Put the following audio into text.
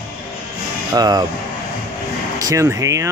Ken Ham.